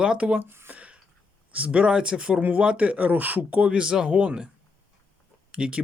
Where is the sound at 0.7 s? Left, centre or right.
Right.